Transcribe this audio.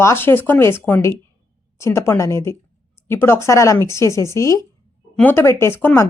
Wash చేసుకొని వేసుకోండి చింతపండు అనేది. ఇప్పుడు ఒకసారి అలా మిక్స్ చేసేసి మూత పెట్టేసుకొని.